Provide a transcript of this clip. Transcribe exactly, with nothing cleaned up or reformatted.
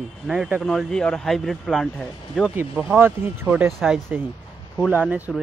नई टेक्नोलॉजी और hybrid plant है, जो कि बहुत ही छोटे साइज से ही फूल आने शुरू।